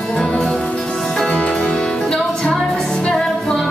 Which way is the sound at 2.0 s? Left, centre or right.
Centre.